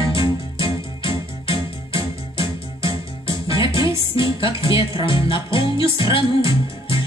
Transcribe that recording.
Я песней, как ветром, наполню страну.